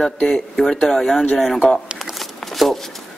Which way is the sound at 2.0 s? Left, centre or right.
Centre.